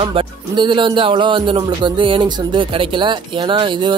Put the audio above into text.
But இந்த இதில் வந்து அவ்வளோ வந்து நம்மளுக்கு வந்து ஏர்னிங்ஸ் வந்து கிடைக்கல. ஏன்னா இது.